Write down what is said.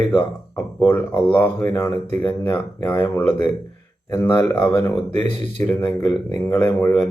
അപ്പോൾ അല്ലാഹുവിനാണ് തികഞ്ഞ ന്യായമുള്ളത്. എന്നാൽ അവൻ ഉദ്ദേശിച്ചിരുന്നെങ്കിൽ നിങ്ങളെ മുഴുവൻ.